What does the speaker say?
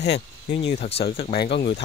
Nếu như thật sự các bạn có người thân.